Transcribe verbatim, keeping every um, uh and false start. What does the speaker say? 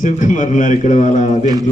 శివకుమార్ ఉన్నారు ఇక్కడ వాళ్ళ దీంట్లో.